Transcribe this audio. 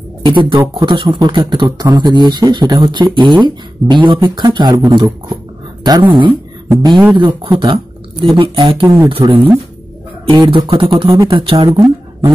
এদের দক্ষতা সম্পর্কে একটা তথ্য আমাকে দিয়েছে, সেটা হচ্ছে এ বি অপেক্ষা 4 গুণ দক্ষ। তার মানে বি এর দক্ষতা যদি আমি 1 ইউনিট ধরে নিই, এ এর দক্ষতা কত হবে? তার 4 গুণ, মানে